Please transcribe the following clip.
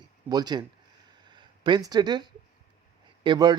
বলছেন পেন স্টেটের এভার।